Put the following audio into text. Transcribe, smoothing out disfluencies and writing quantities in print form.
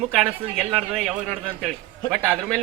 ಕಾಣಿಸ್ತದೆ ಎಲ್ಲಿ ನಡ್ದದೆ, ಯಾವಾಗ ನಡ್ದದೆ ಅಂತೇಳಿ. ಬಟ್ ಅದ್ರ ಮೇಲೆ.